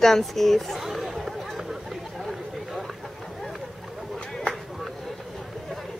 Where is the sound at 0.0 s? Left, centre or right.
Centre.